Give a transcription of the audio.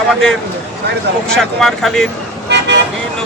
আমাদের খোকসা কুমারখালীর বিভিন্ন।